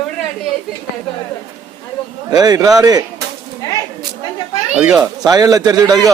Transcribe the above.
ఏ ఇట్రా రే, అదిగో సాయి వాళ్ళు వచ్చారు చూడు, అదిగో.